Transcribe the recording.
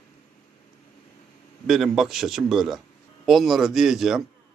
Benim bakış açım böyle. Onlara diyeceğim.